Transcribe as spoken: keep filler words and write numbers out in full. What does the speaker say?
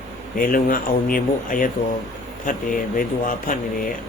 ဘယ်လုပ်ငန်းအောင်မြင်ဖို့အာယတ်တော်ဖတ်တယ်ဘယ်ဒူအာဖတ်နေတယ်။